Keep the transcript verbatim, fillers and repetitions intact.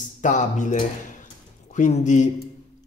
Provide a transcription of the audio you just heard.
Stabile. Quindi.